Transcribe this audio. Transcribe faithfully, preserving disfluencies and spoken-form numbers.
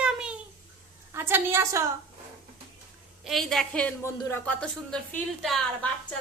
আমি। আচ্ছা, নিয়ে আসো। এই দেখেন বন্ধুরা, কত সুন্দর ফিল্টার বাচ্চা।